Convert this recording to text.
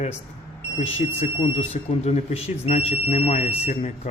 Тест. Пищить секунду, секунду не пищить, значить, немає сірника.